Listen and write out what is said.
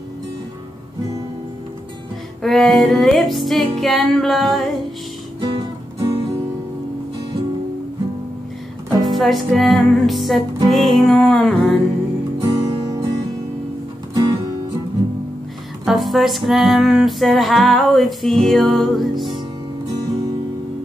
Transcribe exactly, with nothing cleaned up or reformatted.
Red lipstick and blush. A first glimpse at being a woman. A first glimpse at how it feels.